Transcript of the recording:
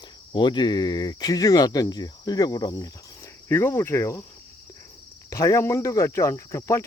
어디 기증하든지 하려고 합니다. 이거 보세요. 다이아몬드 같지 않습니까?